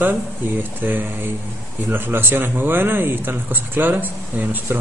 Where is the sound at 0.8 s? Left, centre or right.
Right.